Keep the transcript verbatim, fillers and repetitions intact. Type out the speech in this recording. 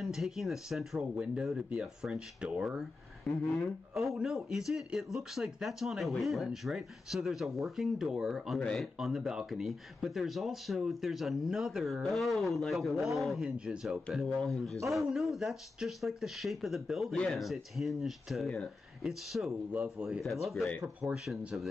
Taking the central window to be a French door. Mm-hmm. Oh no, is it? It looks like that's on a Oh, wait, what? hinge, right? So there's a working door on Right. the on the balcony, but there's also there's another. the Oh, like a wall little- hinges open. The wall hinges up. Oh no, that's just like the shape of the building. Yeah. Is it's hinged to. Yeah. It's so lovely. I love That's great. the proportions of